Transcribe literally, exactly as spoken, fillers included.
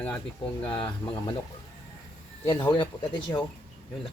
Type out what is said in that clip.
Ang ating pong ah, mga manok. Yan, huli na po natin siya oh. Yun,